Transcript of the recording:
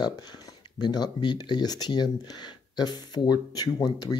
May not meet ASTM F4213.